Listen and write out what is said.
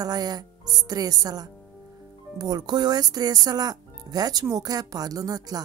Je, stresala. Bolj ko jo je stresala, več moke je padlo na tla.